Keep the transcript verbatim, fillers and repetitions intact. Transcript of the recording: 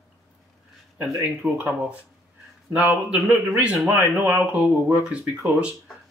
And the ink will come off. Now, the, the reason why no alcohol will work is because